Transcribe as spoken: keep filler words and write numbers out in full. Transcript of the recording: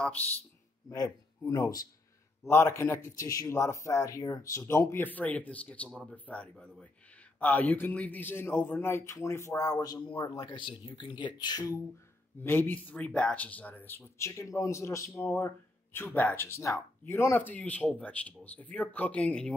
Maybe, who knows? A lot of connective tissue, a lot of fat here. So don't be afraid if this gets a little bit fatty, by the way. Uh, you can leave these in overnight, twenty-four hours or more. Like I said, you can get two, maybe three batches out of this. With chicken bones that are smaller, two batches. Now, you don't have to use whole vegetables. If you're cooking and you